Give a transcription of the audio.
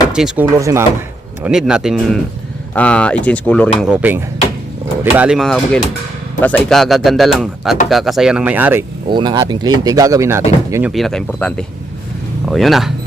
Change color si ma'am. O, need natin i-change color yung roofing. O, di bali mga kamukil, basta ikagaganda lang at ikakasaya ng may-ari o ng ating kliyente, gagawin natin. Yun yung pinaka-importante. O, yun na.